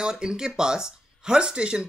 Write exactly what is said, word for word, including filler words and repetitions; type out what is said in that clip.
और इनके पास हर स्टेशन।